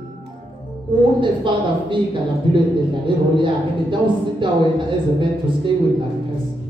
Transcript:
Une father figure lampilweni ledlala irole yakhe letawusita wena as a man to stay with that person.